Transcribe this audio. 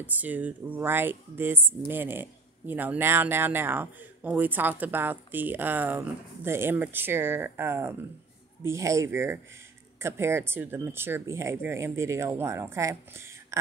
Attitude right this minute. You know, now, now, now, when we talked about the immature behavior compared to the mature behavior in video 1, okay?